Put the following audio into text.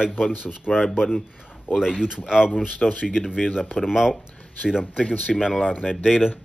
Like button, subscribe button, all that YouTube algorithm stuff so you get the videos I put them out. See what I'm thinking, see I'm analyzing that data.